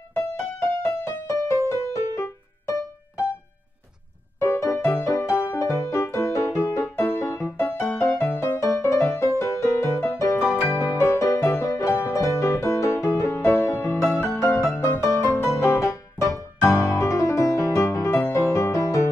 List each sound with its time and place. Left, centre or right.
0.1 s music: left
4.4 s music: left